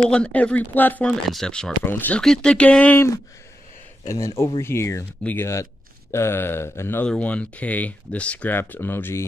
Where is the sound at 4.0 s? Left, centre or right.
Left.